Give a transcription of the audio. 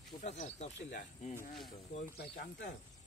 छोटा था तब से लाए, तो अभी पहचानता है?